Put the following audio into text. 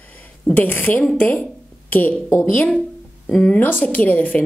De gente que o bien no se quiere defender.